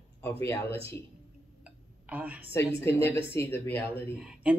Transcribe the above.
Of reality. So you can never see the reality. And